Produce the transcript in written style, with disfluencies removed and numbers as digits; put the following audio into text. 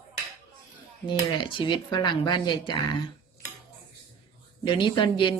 นี่แหละชีวิตฝรั่งบ้านยายจ๋า เดี๋ยวนี้ตอนเย็น